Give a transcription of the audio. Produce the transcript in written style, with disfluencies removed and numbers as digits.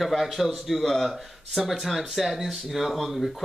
I chose to do Summertime Sadness, you know, on the request.